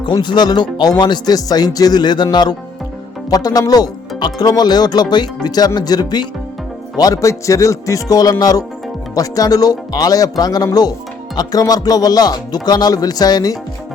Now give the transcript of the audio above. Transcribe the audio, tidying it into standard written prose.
కౌన్సిలర్లను అవమానిస్తే సహించేది లేదన్నారు. పట్టణంలో అక్రమ లేఅవుట్లపై విచారణ జరిపి వారిపై చర్యలు తీసుకోవాలన్నారు. బస్టాండులో, ఆలయ ప్రాంగణంలో అక్రమార్కుల వల్ల దుకాణాలు వెలిశాయని,